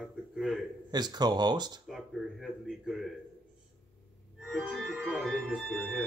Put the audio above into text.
Dr. Graves. His co-host. Dr. Headley Graves. But you could call him Mr.